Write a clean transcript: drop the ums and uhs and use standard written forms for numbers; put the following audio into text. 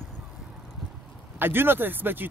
I do not expect you.